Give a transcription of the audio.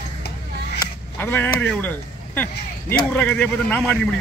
அதெல்லாம் ஏன் அறிய கூடாது? நீ விட்ற கதையை பார்த்து நான் மாட்டிக்க முடியும்.